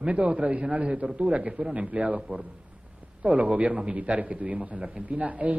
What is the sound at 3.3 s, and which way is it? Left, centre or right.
A man's voice, right.